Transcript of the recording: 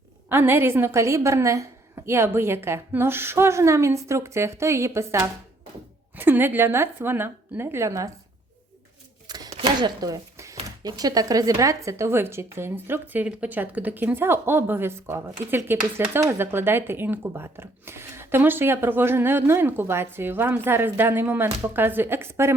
А не різнокаліберне і аби яке. Ну що ж нам інструкція, хто її писав? Не для нас вона, не для нас. Я жартую. Якщо так розібратися, то вивчіть цю інструкцію від початку до кінця обов'язково. І тільки після цього закладайте інкубатор. Тому що я проводжу не одну інкубацію, вам зараз в даний момент показую експеримент.